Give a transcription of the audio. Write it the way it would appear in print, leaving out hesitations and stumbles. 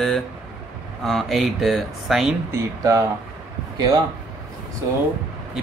8 sine theta. ஓகேவா? So.